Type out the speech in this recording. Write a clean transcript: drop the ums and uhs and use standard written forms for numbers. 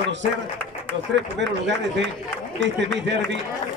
Conocer los tres primeros lugares de este Miss Derby.